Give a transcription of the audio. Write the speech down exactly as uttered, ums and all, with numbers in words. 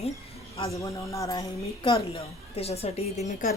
आज बनवणार आहे मी कारलं. त्याच्यासाठी इथे मी कारलं.